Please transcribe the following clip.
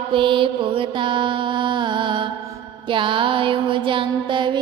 आपे भुगता। क्या ओह जंत।